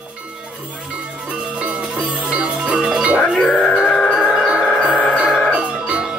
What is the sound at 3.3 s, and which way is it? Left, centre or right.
Music, centre.